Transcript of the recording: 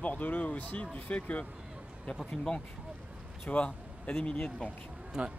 Aborde-le aussi du fait qu'il n'y a pas qu'une banque, tu vois, il y a des milliers de banques. Ouais.